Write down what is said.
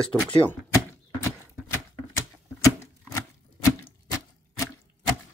Destrucción.